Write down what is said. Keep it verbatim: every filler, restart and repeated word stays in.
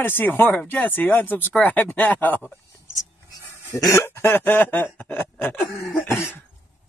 To see more of Jesse, unsubscribe now.